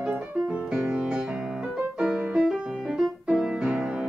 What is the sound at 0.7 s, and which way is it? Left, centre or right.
Music, centre.